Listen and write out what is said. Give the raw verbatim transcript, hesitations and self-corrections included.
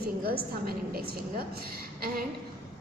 Fingers, thumb and index finger, and.